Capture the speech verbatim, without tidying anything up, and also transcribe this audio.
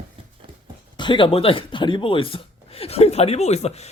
다리가 뭐다. 다리 보고 있어. 다리 보고 있어.